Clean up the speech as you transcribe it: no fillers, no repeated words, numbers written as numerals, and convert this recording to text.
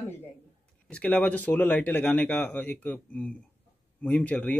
मिल जाएगी। इसके अलावा जो सोलर लाइटें लगाने का एक मुहिम चल रही है।